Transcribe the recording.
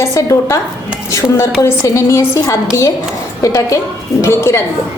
আছে ডোটা সুন্দর করে ছেনে নিয়েছি হাত দিয়ে, এটাকে ঢেকে রাখবো।